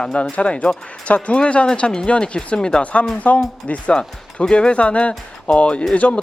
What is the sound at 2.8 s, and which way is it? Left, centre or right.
Speech, left.